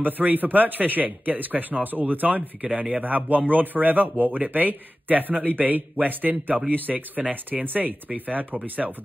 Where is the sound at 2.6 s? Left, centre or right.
Right.